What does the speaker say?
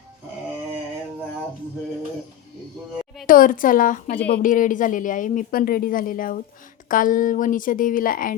तर चला, माझी बबडी रेडी झालेली आहे, मी पण रेडी झालेले आहोत. काल वणीच्या देवीला.